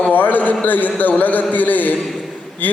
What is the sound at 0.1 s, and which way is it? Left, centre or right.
A man's voice, left.